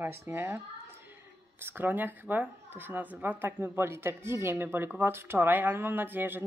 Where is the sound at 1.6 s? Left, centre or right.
Right.